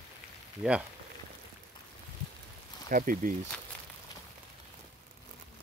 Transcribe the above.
Yeah. Happy bees.